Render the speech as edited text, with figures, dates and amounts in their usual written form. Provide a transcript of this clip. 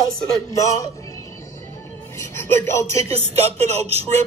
And I'm not. Like, I'll take a step and I'll trip.